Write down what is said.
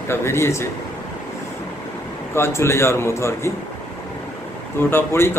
একটা বেরিয়েছে, কাজ চলে যাওয়ার মতো আর কি। তো ওটা পরেই।